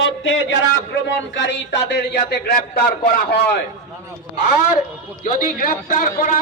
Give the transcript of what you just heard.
মধ্যে যারা আক্রমণকারী তাদের যাতে গ্রেপ্তার করা হয়, আর যদি গ্রেপ্তার করা